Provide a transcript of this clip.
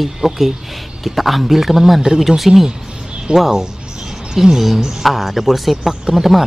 Oke, kita ambil teman-teman dari ujung sini. Wow, ini ada bola sepak teman-teman.